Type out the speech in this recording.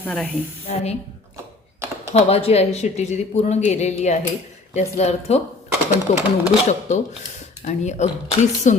आहे. हवा जी आहे शिट्टीची ती पूर्ण गेलेली आहे, याचा अर्थ आपण टोपण उघडू शकतो आणि अगदी सुंदर.